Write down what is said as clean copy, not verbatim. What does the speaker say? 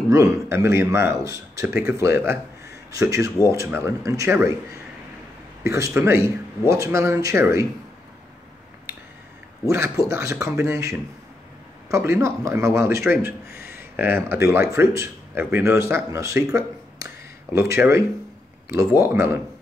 Run a million miles to pick a flavour such as watermelon and cherry. Because for me, watermelon and cherry, would I put that as a combination? Probably not, not in my wildest dreams. I do like fruits, everybody knows that, no secret. I love cherry, love watermelon.